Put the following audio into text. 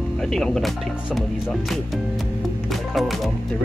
I think I'm gonna pick some of these up too. Like how they're